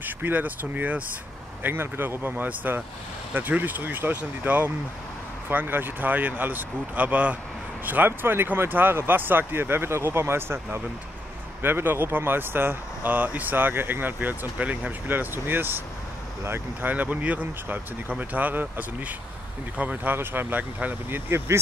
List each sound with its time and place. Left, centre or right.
0.0 s speech: right
16.9 s speech: right